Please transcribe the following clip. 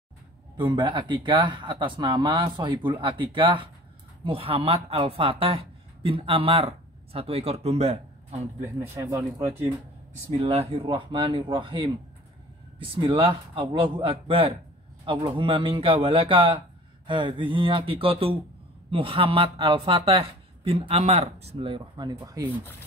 Domba akikah atas nama Sohibul Akikah Muhammad Al-Fateh bin Amar, satu ekor domba. A'udzubillahi minasyaitonirrajim. Bismillahirrahmanirrahim. Bismillah, Allahu Akbar. Allahumma minka walaka. Hadhihi haqiqatu Muhammad Al-Fateh bin Amar. Bismillahirrahmanirrahim.